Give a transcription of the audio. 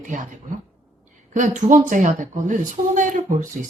돼야 되고요. 그 다음에 두 번째 해야 될 거는 손해를 볼 수 있어요.